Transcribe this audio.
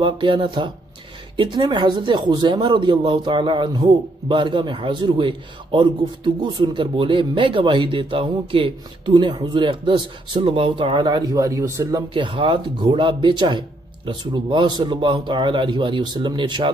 वाक़या न था। इतने में हज़रत खुज़ैमा रज़ियल्लाहु ताला अन्हु बारगाह में हाजिर हुए और गुफ्तगू सुनकर बोले, मैं गवाही देता हूँ कि तूने हुज़ूर अक़दस सल्लल्लाहु ताला अलैहि वसल्लम के हाथ घोड़ा बेचा है। रसूलुल्लाह सल्लल्लाहु ताला अलैहि वसल्लम ने इरशाद।